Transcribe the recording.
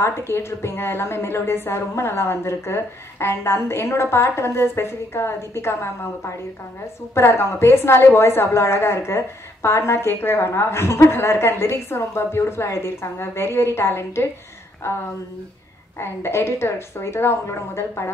பாட்டு கேட்டிருப்பீங்க, எல்லாமே மெலோடியஸாக ரொம்ப நல்லா வந்திருக்கு. அண்ட் அந்த என்னோட பாட்டு வந்து ஸ்பெசிஃபிக்காக தீபிகா மேம் அவங்க பாடியிருக்காங்க. சூப்பராக இருக்கு. அவங்க பேசினாலே வாய்ஸ் அவ்வளோ அழகாக இருக்குது. பாடினா கேட்கவே வேணாம், ரொம்ப நல்லா இருக்கு. அண்ட் லிரிக்ஸும் ரொம்ப பியூட்டிஃபுல்லாக எழுதியிருக்காங்க. Very very talented and editor. So இதுதான் அவங்களோட முதல் படம்.